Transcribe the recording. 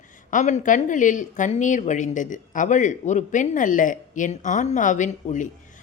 அவன் கண்களில் கண்ணீர் வழிந்தது. அவள் ஒரு பெண் அல்ல, என் ஆன்மாவின் ஒளி.